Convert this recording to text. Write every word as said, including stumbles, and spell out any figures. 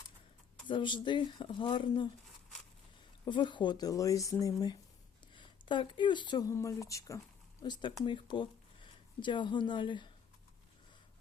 Завжди гарно виходило із ними. Так, і ось цього малючка. Ось так ми їх по діагоналі.